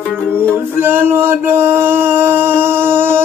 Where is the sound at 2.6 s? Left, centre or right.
Right.